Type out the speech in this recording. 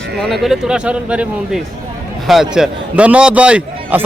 মনে করলে তোরা সরল বাড়ি ফোন this. আচ্ছা, ধন্যবাদ ভাই।